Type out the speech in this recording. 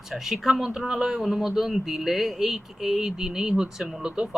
আচ্ছা, শিক্ষা মন্ত্রণালয় অনুমোদন দিলে এই দিনেই হচ্ছে মূলত।